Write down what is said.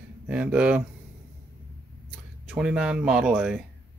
And 29 Model A.